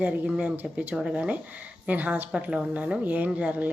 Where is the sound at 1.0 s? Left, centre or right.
Centre.